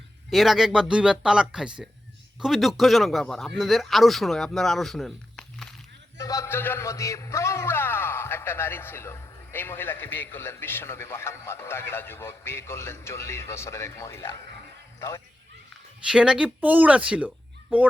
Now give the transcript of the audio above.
এর আগে একবার দুইবার তালাক খাইছে। খুবই দুঃখজনক ব্যাপার। আপনাদের আরও শোনায়, আপনারা আরও শুনেন। বাচ্চা জন্ম দিয়ে প্রৌঢ়া একটা নারী ছিল, এই মহিলাকে বিয়ে করলেন বিশ্বনবী মোহাম্মদ। তাগড়া যুবক বিয়ে করলেন 40 বছরের এক মহিলা। তাও সে নাকি পৌড়া ছিল। পৌড়া।